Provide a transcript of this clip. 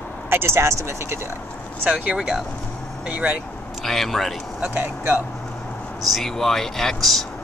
I just asked him if he could do it. So here we go. Are you ready? I am ready. Okay, go. ZYX.